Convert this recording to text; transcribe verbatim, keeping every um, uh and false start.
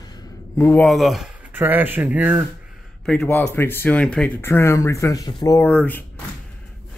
Move all the trash in here, paint the walls, paint the ceiling, paint the trim, refinish the floors.